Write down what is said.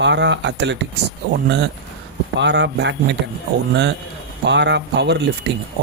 Para athletics 1, para badminton 1, para power lifting.